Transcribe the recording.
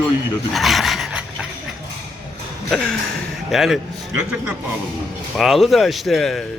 yiyor. Yani Gerçekten pahalı bu. Pahalı da işte.